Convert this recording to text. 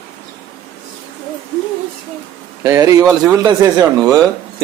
అరే ఇవాళ civil dress వేసావు నువ్వు.